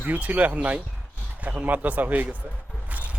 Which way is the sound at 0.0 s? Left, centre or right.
Right.